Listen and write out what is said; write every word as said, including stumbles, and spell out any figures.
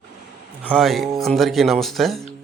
Hi, అందరికీ నమస్తే.